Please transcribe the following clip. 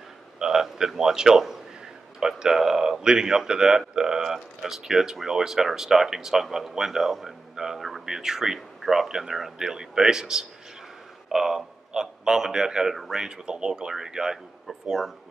Didn't want chili. But leading up to that, as kids, we always had our stockings hung by the window, and there would be a treat dropped in there on a daily basis. Mom and Dad had it arranged with a local area guy who performed.